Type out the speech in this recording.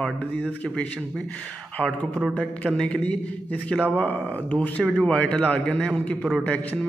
Heart disease के patient में heart को प्रोटेक्ट करने के लिए। इसके अलावा दूसरे जो वाइटल आर्गन है उनकी प्रोटेक्शन।